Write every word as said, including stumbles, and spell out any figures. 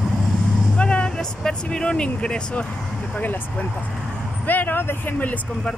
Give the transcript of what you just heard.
para percibir un ingreso que pague las cuentas. Pero déjenme les comparto.